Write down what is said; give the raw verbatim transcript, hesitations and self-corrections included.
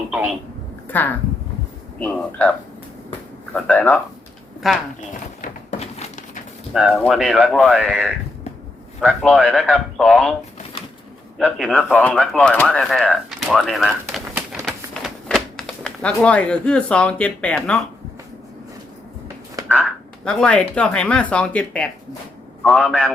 ตรง ค่ะ ๆอืมครับ เข้าใจเนาะ ค่ะ อืมอ่างวดนี้หลักร้อยหลักร้อยนะครับสองแล้วถิ่นละสองหลักร้อยมาแท้ๆงวดนี้นะ หลักร้อยก็คือสองเจ็ดแปดเนาะ ฮะ หลักร้อยเจ้าให้มาสองเจ็ดแปด อ๋อแมน